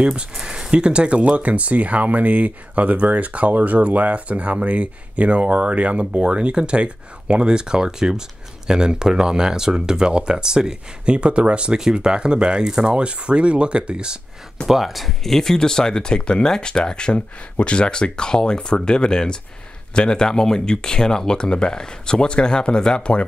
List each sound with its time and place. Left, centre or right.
0.0 s speech: right
11.1 s speech: right
14.7 s speech: centre; by 23.2 s left